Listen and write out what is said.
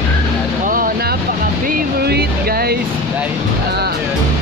Oh, napaka-favorite guys. Dahil